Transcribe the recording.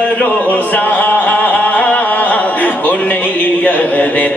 रोज़ा। ओ नैयर।